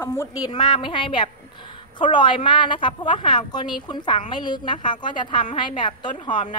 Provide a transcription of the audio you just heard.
มุดดินมากไม่ให้แบบ เขาลอยมากนะคะ เพราะว่าหากกรณีคุณฝังไม่ลึกนะคะ ก็จะทำให้แบบต้นหอมนะ